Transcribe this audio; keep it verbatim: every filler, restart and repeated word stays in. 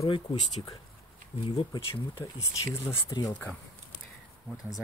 Второй кустик. У него почему-то исчезла стрелка. Вот он.